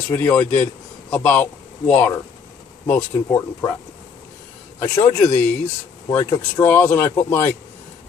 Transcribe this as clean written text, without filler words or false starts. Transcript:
Video I did about water, most important prep. I showed you these where I took straws and I put my